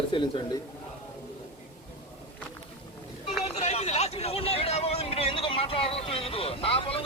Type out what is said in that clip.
పరిశీలించండి. మీరు ఎందుకు మాట్లాడాల్సిన ఎందుకు? నా పొలం.